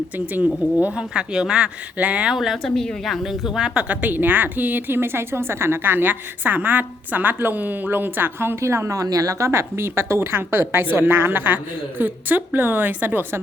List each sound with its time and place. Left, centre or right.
0.3 s a woman's voice: centre
2.3 s a woman's voice: centre; by 9.5 s right
9.5 s a woman's voice: right